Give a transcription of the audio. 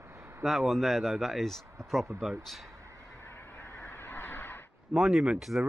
That one there though, that is a proper boat. Monument to the